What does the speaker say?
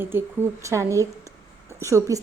ते खूप छान एक शोपीस.